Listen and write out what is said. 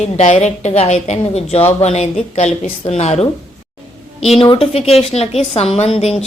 డైరెక్ట్గా అయితే మీకు జాబ్ అనేది కల్పిస్తున్నారు. ఈ నోటిఫికేషన్లకి సంబంధించి.